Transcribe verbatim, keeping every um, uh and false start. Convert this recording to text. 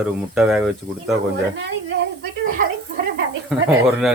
ஒரு முட்டை வேக வச்சு கொடுத்தா கொஞ்சம் ஒரு நாளைக்கு வேலைக்கு போயிட்டு வேலைக்கு போற வேலைக்கு ஒரு நாள்.